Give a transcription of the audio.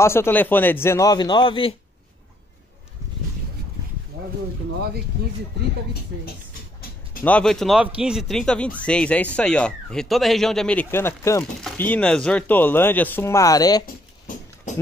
O seu telefone é 199 989 15 30 26. 989 15 30 26. É isso aí, ó. Toda a região de Americana, Campinas, Hortolândia, Sumaré.